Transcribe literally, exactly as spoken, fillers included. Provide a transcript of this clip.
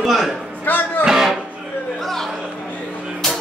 Bora.